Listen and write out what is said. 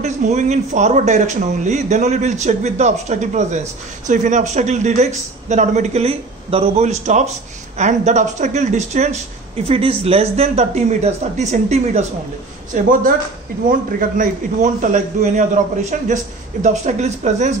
Is moving in forward direction only, then only it will check with the obstacle presence. So if any obstacle detects, then automatically the robot will stops, and that obstacle distance, if it is less than 30 meters, 30 centimeters only, so about that it won't recognize, it won't like do any other operation. Just if the obstacle is present,